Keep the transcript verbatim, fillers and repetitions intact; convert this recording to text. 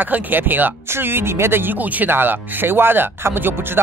坑填平了。至于里面的遗骨去哪了，谁挖的，他们就不知道。